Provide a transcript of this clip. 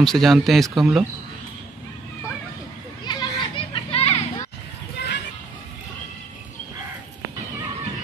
से जानते हैं इसको हम लोग।